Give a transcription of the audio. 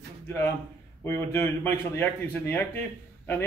We would do to make sure the active's in the active, and the